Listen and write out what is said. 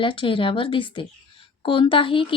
चेहऱ्यावर दिसते. कोणताही.